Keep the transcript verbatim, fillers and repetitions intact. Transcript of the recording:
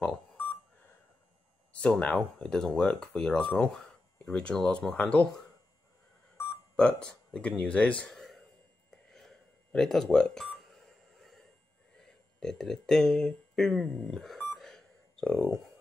Well, still now it doesn't work for your Osmo, original Osmo handle. But the good news is that it does work. Da, da, da, da, boom. So.